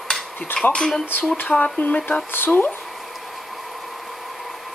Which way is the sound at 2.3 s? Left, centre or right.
Left.